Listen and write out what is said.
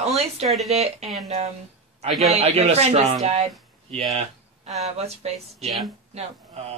Only started it, and I give it a strong. Just died. Yeah. What's her face? Jean? Yeah. No.